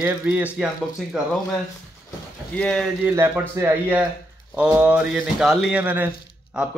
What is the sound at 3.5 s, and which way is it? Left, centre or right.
Speech, right.